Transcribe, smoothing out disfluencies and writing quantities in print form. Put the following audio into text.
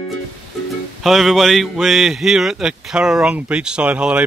Hello everybody, we're here at the Currarong Beachside Holiday